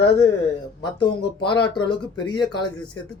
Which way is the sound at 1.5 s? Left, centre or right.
Centre.